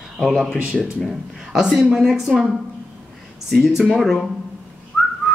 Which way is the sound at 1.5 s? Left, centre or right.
Centre.